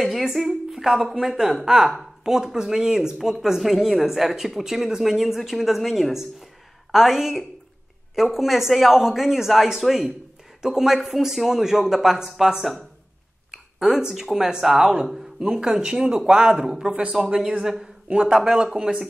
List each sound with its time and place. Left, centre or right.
0.0 s a woman's voice: centre
15.4 s speech: centre
16.9 s speech: right
17.3 s speech: centre
18.0 s speech: centre